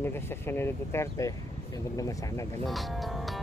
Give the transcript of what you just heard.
Administrasyon ni Duterte, eh, huwag naman sana ganun.